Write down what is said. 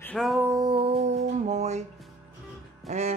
Zo mooi.